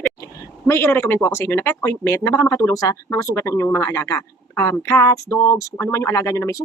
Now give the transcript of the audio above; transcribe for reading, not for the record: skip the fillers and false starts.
May ire-recommend po ako sa inyo na pet ointment na baka makatulong sa mga sugat ng inyong mga alaga. Cats, dogs, kung ano man yung alaga nyo na may